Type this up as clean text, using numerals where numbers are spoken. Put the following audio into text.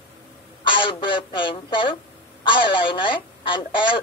Eyebrow pencil, eyeliner, and all.